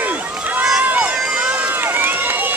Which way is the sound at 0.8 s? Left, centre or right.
Right.